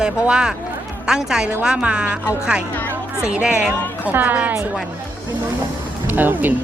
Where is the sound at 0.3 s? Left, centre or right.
Centre.